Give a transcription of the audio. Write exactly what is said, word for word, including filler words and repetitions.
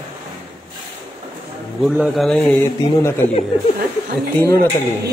गुड़ लड़का नहीं है, ये तीनों नकली है, ये तीनों नकली है।